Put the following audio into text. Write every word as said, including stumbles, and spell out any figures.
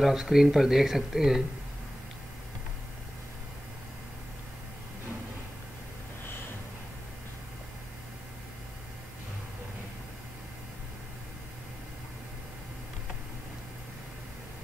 आप स्क्रीन पर देख सकते हैं।